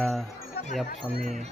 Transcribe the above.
Ayyappa Swami.